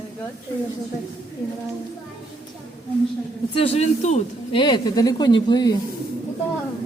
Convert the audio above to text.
Конечно, так играю. Це ж він тут. Ей, ти далеко не пливи. Куда?